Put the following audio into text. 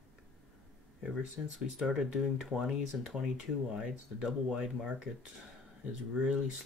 Ever since we started doing 20s and 22 wides, the double wide market is really